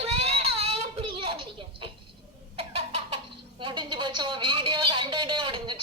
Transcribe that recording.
முடிஞ்சு போச்சு, வீடியோ கண்டென்ட்டே முடிஞ்சிச்சு.